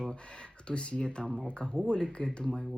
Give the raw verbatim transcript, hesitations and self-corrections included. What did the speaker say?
Хтось є там алкоголіки, думаю,